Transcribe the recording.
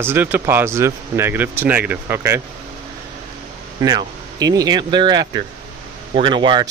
Positive to positive, negative to negative, okay? Now, any amp thereafter, we're going to wire